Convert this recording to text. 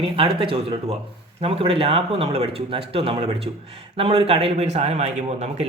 ഇനി അടുത്ത ചോദ്യത്തിലോട്ട് പോകാം. നമുക്കിവിടെ ലാഭവും നമ്മൾ പഠിച്ചു, നഷ്ടവും നമ്മൾ പഠിച്ചു. നമ്മളൊരു കടയിൽ പോയി ഒരു സാധനം വാങ്ങിക്കുമ്പോൾ നമുക്ക്